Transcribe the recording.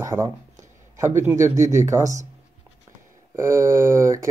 الصحراء. حبيت ندير dédicace.